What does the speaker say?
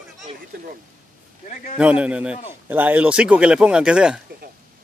No, no, no, no. El hocico que le pongan, que sea.